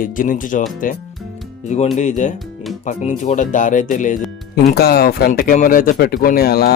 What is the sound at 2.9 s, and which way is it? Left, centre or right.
Speech, left.